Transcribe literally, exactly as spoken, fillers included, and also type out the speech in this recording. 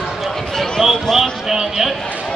There's no ponds down yet.